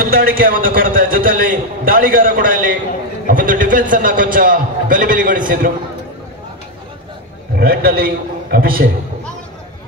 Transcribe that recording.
ಹೊಂದಾಣಿಕೆಯ ಒಂದು ಕೊರತೆ ಜೊತೆಯಲ್ಲಿ ದಾಳಿಗಾರ ಕೂಡ ಇಲ್ಲಿ ಒಂದು ಡಿಫೆನ್ಸ್ ಅನ್ನ ಕೊಂಚ ಗಲಿಬಿಲಿಗೊಳಿಸಿದ್ರು. ರೆಡ್ ಅಲ್ಲಿ ಅಭಿಷೇಕ್.